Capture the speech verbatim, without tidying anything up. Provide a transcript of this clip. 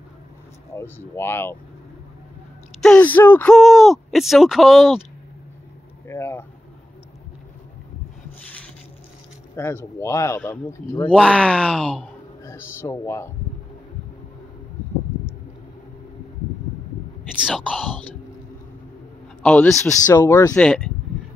Oh, this is wild. This is so cool. It's so cold. Yeah. That is wild. I'm looking directly. Wow. That is so wild. It's so cold. Oh, this was so worth it.